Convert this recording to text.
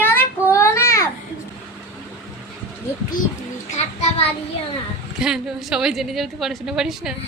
করো না, দেখি লিখাতে পারিও না। কেন, সবাই জেনে যাবে তুই পড়াশোনা পারিস না?